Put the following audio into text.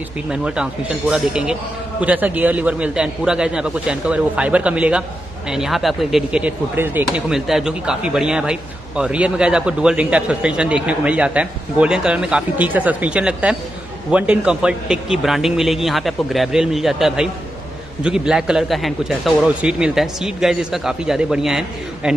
Speed manual transmission पूरा देखेंगे, कुछ ऐसा गियर लीवर मिलता है। एंड पूरा गाइस यहाँ पे आपको चैन कवर है वो फाइबर का मिलेगा। एंड यहाँ पे आपको एक डेडिकेटेड फुटरेस्ट देखने को मिलता है जो कि काफ़ी बढ़िया है भाई। और रियर में गाइस आपको dual ring type suspension देखने को मिल जाता है, गोल्डन कलर में काफ़ी ठीक सा सस्पेंशन लगता है। 110 कंफर्ट टेक की ब्रांडिंग मिलेगी। यहाँ पे आपको ग्रैब रेल मिल जाता है भाई जो कि ब्लैक कलर का है। एंड कुछ ऐसा ओवरऑल सीट मिलता है। सीट गाइस इसका काफ़ी ज़्यादा बढ़िया है। एंड